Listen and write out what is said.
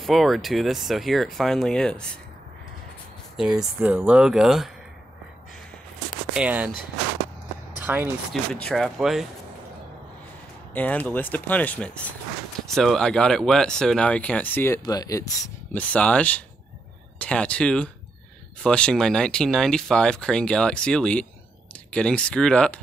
Forward to this, so here it finally is. There's the logo and tiny stupid trapway and the list of punishments. So I got it wet, so now you can't see it, but it's massage, tattoo, flushing my 1995 Crane Galaxy Elite, getting screwed up.